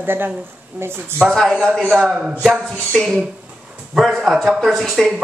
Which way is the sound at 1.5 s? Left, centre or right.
Centre.